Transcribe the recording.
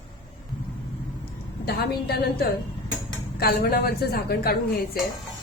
10 मिनिटानंतर कालवणावरचं झाकण काढून घ्यायचंय.